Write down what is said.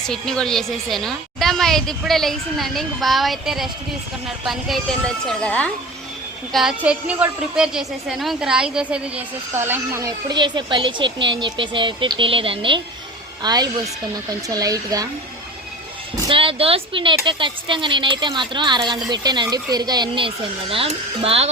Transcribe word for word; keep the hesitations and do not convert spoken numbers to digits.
చట్నీ కూడా చేసేసాను. అమ్మ అయితే ఇప్పుడే లేచిందండి. ఇంక బావ అయితే రెస్ట్ తీసుకుంటున్నాడు, పనికి అయితే వెళ్ళొచ్చాడు కదా. ఇంకా చట్నీ కూడా ప్రిపేర్ చేసేసాను. ఇంకా రాగి దోశ అయితే చేసేసుకోవాలి. ఇంక మనం ఎప్పుడు చేసే పల్లి చట్నీ అని చెప్పేసి అయితే తెలియదండి. ఆయిల్ పోసుకుందాం కొంచెం లైట్గా. ఇంకా దోశ పిండి అయితే ఖచ్చితంగా నేనైతే మాత్రం అరగంట పెట్టానండి. పెరుగు అవన్నీ వేసాను కదా, బాగా.